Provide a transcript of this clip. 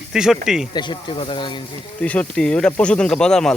63। 63 কত করে কিনছি? 63, ওটা পরশু দিনকার বাজার মাল।